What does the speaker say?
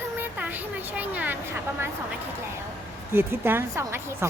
เพิ่งเมตตาให้มาช่วยงานค่ะ ประมาณ 2 อาทิตย์แล้ว กี่อาทิตย์นะ 2 อาทิตย์